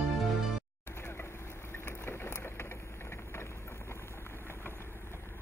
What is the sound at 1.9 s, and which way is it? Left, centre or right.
Boat, left.